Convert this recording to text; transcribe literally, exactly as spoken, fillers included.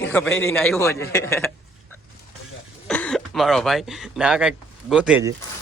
પહેરીને આવ્યો છે મારો ભાઈ. ના, કઈક ગોતે છે.